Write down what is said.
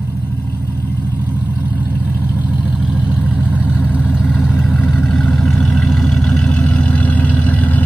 (no speech)